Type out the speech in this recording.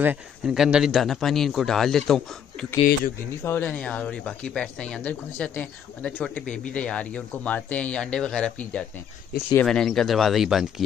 इनके अंदर ही दाना पानी इनको डाल देता हूँ, क्योंकि जो गिनी फाउल है ना यार और ये बाकी पेट्स हैं ये अंदर घुस जाते हैं, अंदर छोटे बेबीज है यार, ये उनको मारते हैं, ये अंडे वगैरह पी जाते हैं, इसलिए मैंने इनका दरवाज़ा ही बंद किया।